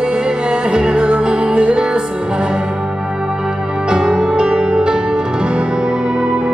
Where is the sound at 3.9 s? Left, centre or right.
Centre.